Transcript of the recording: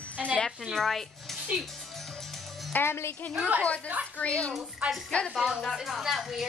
And then left and right. Shoot. Emily, can you record the screen? You're the bomb. Isn't that weird?